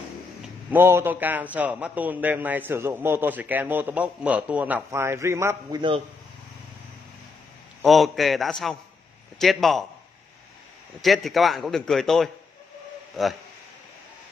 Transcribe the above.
Motocam Sở Tool đêm nay sử dụng Motoscan Motobox mở tua nạp file remap winner. Ok, đã xong. Chết bỏ. Chết thì các bạn cũng đừng cười tôi. Rồi.